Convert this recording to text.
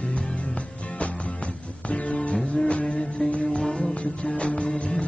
Is there anything you want to tell me?